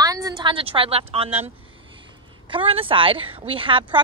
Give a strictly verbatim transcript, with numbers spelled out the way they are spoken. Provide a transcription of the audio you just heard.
Tons and tons of tread left on them. Come around the side, we have